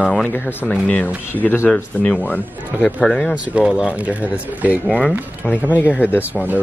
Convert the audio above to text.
I want to get her something new. She deserves the new one. Okay, part of me wants to go all out and get her this big one. I think I'm going to get her this one, the